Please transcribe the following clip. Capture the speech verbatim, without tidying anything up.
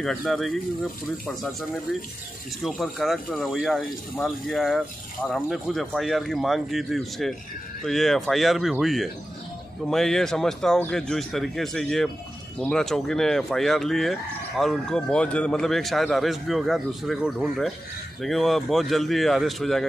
घटना रहेगी, क्योंकि पुलिस प्रशासन ने भी इसके ऊपर कड़क रवैया इस्तेमाल किया है और हमने खुद F I R की मांग की थी उसके, तो ये F I R भी हुई है। तो मैं ये समझता हूँ कि जो इस तरीके से ये मुंब्रा चौकी ने F I R ली है और उनको बहुत जल्द, मतलब एक शायद अरेस्ट भी हो गया, दूसरे को ढूंढ रहे, लेकिन वो बहुत जल्दी अरेस्ट हो जाएगा।